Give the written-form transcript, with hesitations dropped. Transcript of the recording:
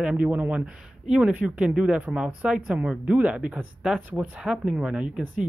MD101. Even if you can do that from outside somewhere, do that, because that's what's happening right now. You can see